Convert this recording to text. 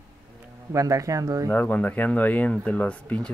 Guandajeando. Andabas guandajeando ahí entre los pinches.